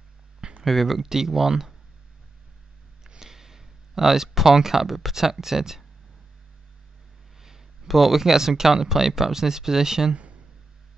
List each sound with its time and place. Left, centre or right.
0.4 s a sound: right
0.7 s speech: centre
1.0 s speech: centre
3.1 s speech: centre
7.3 s speech: centre